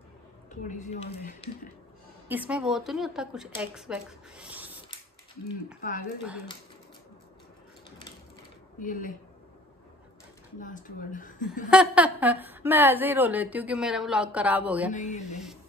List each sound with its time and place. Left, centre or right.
0.7 s speech: left
2.2 s a woman's voice: centre
5.8 s speech: left
8.7 s speech: left
10.6 s speech: left
11.7 s a woman's voice: centre
14.9 s speech: left